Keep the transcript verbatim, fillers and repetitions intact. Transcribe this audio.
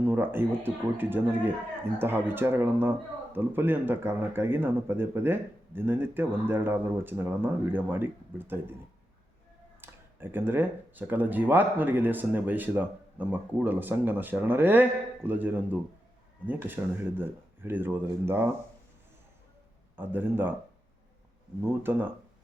ನೂರ ಐವತ್ತು ಕೋಟಿ ಜನರಿಗೆ ಇಂತಹ ವಿಚಾರಗಳನ್ನು ತಲುಪಲಿ ಅಂತ ಕಾರಣಕ್ಕಾಗಿ ನಾನು ಪದೇ ಪದೇ ದಿನನಿತ್ಯ ಒಂದೆರಡಾದರೂ ವಚನಗಳನ್ನು ವಿಡಿಯೋ ಮಾಡಿ ಬಿಡ್ತಾ ಇದ್ದೀನಿ. ಯಾಕೆಂದರೆ ಸಕಲ ಜೀವಾತ್ಮರಿಗೆ ಲೇಸನ್ನೇ ಬಯಸಿದ ನಮ್ಮ ಕೂಡಲ ಸಂಗನ ಶರಣರೇ ಕುಲಜರೆಂದು ಅನೇಕ ಶರಣ ಹೇಳಿದ್ದ ಹೇಳಿದಿರುವುದರಿಂದ, ಆದ್ದರಿಂದ ನೂತನ.